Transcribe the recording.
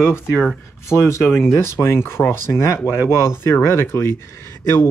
Both your flows going this way and crossing that way. Well, theoretically, it will